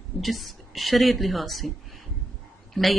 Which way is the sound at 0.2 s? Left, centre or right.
Centre.